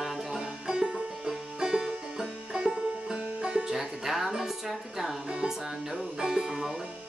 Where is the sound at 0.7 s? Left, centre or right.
Centre.